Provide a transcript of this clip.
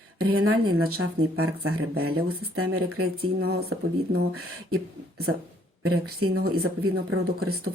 Регіональний ландшафтний парк Загребелля у системі рекреаційного і заповідного природокористування.